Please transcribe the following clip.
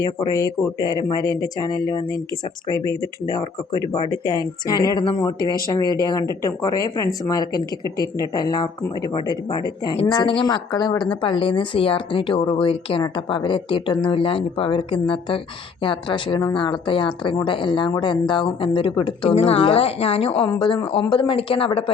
കുറേ കൂട്ടുകാരന്മാർ എന്റെ ചാനലിൽ വന്ന് എനിക്ക് സബ്സ്ക്രൈബ് ചെയ്തിട്ടുണ്ട്. അവർക്കൊക്കെ ഒരുപാട് thanks. ഞാനിടുന്ന മോട്ടിവേഷൻ വീഡിയോ കണ്ടിട്ടും കുറേ ഫ്രണ്ട്സുമാരൊക്കെ എനിക്ക് കിട്ടിയിട്ടുണ്ട് കേട്ടോ. എല്ലാവർക്കും ഒരുപാട് ഒരുപാട് thanks. ഇന്നാണെങ്കിൽ മക്കൾ ഇവിടുന്ന് പള്ളിയിൽ നിന്ന് സിയാറത്തിന് ടൂറ് പോയിരിക്കുകയാണ് കേട്ടോ. അപ്പോൾ അവരെത്തിയിട്ടൊന്നുമില്ല. ഇനിയിപ്പോൾ അവർക്ക് ഇന്നത്തെ യാത്രാ ക്ഷീണം നാളത്തെ യാത്രയും കൂടെ എല്ലാം കൂടെ എന്താകും എന്നൊരു പിടുത്തമൊന്നും. നാളെ ഞാൻ 9 മണിക്കാണ് അവിടെ.